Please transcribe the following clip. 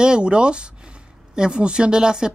Euros en función de las